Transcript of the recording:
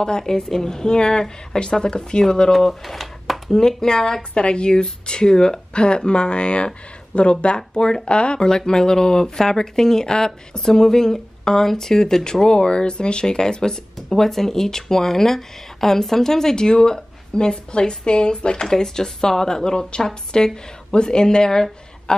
All that is in here. I just have like a few little knickknacks that I use to put my little backboard up, or like my little fabric thingy up. So moving on to the drawers, let me show you guys what's in each one. Sometimes I do misplace things, like you guys just saw that little chapstick was in there.